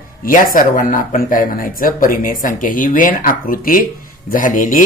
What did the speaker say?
या सर्वांना आपण काय म्हणायचं? परिमेय संख्या. ही वेन आकृती झालेली.